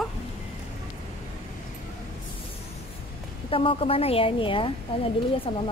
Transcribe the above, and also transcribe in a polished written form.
Kita mau kemana ya ini ya? Tanya dulu ya sama.